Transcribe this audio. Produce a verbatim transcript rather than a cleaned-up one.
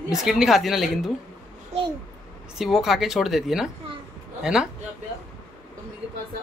Biscuit नहीं खाती ना लेकिन तू? नहीं. सिर्फ वो खा के छोड़ देती है ना? हाँ. है ना? मम्मी के पास.